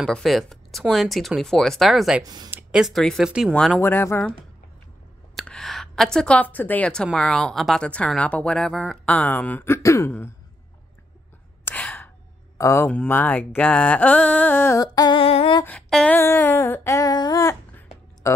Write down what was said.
5th, 2024. It's Thursday. It's 3:51 or whatever. I took off today or tomorrow. I'm about to turn up or whatever. Oh my God. Oh.